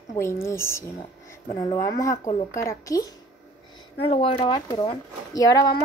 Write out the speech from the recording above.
Buenísimo. Bueno, lo vamos a colocar aquí. No lo voy a grabar, pero bueno. Y ahora vamos.